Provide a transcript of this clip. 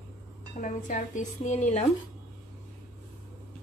এখন আমি 4 পিস নিয়ে নিলাম।